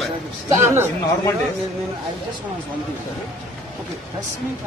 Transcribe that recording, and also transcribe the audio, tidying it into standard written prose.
In normal days. నేను I just want one thing, sir. Okay, press meet.